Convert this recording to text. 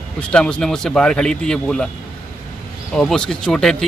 उस टाइम उसने मुझसे बाहर खड़ी थी ये बोला, और वो उसकी चोटें थी।